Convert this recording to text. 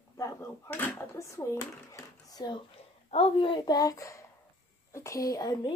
That little part of the swing. So I'll be right back. Okay, I made